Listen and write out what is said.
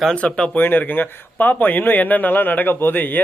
கான்செப்டா போயின்னு இருக்குங்க. பார்ப்போம் இன்னும் என்னென்னலாம் நடக்க போகுது.